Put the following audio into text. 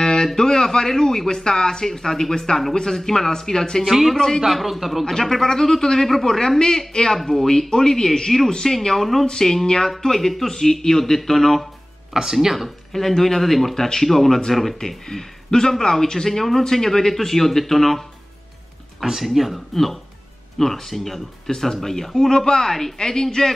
Doveva fare lui questa di quest'anno, questa settimana la sfida al segna o non Sì, pronta, segna. Pronta, pronta. Ha già preparato tutto, deve proporre a me e a voi. Olivier Giroud segna o non segna? Tu hai detto sì, io ho detto no. Ha segnato? E l'hai indovinata te, mortacci, tu a 1-0 per te. Dusan Vlahovic segna o non segna? Tu hai detto sì, io ho detto no. Ha segnato? No, non ha segnato, te sta sbagliando. Uno pari, Edin Dzeko.